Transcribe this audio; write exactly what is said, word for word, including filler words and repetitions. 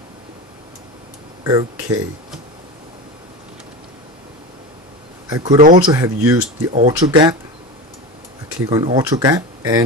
Okay. I could also have used the auto gap. I click on auto gap and